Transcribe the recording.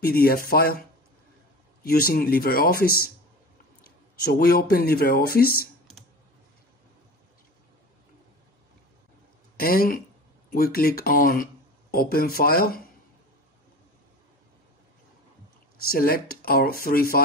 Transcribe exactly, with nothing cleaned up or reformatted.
P D F file using LibreOffice. So we open LibreOffice and we click on Open File, select our three files.